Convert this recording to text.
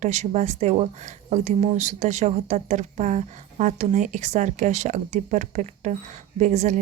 अशी भाजते व अगदी मऊसूत अशा होतात. तर आतूनही एकसारखे अशा अगदी परफेक्ट बेक झाले.